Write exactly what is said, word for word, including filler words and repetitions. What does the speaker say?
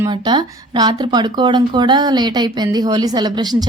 అనమాట. రాత్రి పడుకోవడం కూడా లేట్ అయిపోయింది హోలీ సెలబ్రేషన్.